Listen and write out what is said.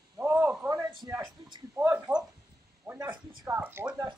No, konečně, a špičky, pojď, hop. Pojď na špička, pojď na.